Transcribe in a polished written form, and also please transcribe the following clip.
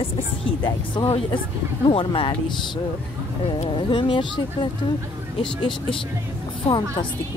Ez hideg, szóval hogy ez normális hőmérsékletű, és fantasztikus.